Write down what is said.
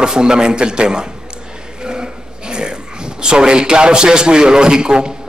Profundamente el tema. Sobre el claro sesgo ideológico.